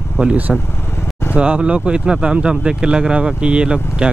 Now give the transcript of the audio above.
Pollution. तो आप लोगों को इतना तामझाम देख के लग रहा होगा कि ये लोग क्या।